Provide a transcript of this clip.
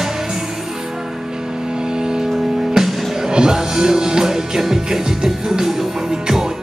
รักนะเว้ยแค่ไม่เคยจะได้พูดแล้ววันนี้โคตร